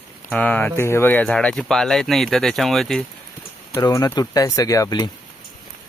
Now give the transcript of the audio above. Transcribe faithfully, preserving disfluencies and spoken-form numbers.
हा, ते हे बघ, या झाडाची पाला आहेत ना इथं, त्याच्यामुळे ती रोवणं तुटताय सगळी आपली.